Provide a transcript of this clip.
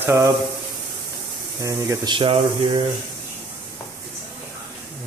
Tub, and you get the shower here.